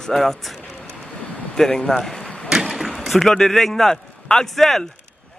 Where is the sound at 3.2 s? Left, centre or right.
Centre.